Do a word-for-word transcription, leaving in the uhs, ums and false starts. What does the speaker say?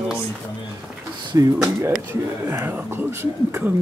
Let's see what we got here. How close we can come.